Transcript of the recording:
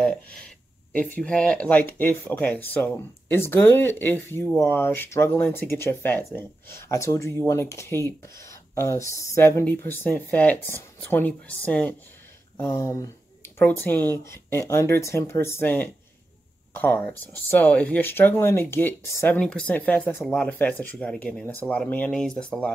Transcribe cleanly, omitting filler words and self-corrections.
If you had, like, if, okay, so it's good if you are struggling to get your fats in. I told you you want to keep 70% fats, 20% protein, and under 10% carbs. So if you're struggling to get 70% fats, that's a lot of fats that you got to get in. That's a lot of mayonnaise. That's a lot.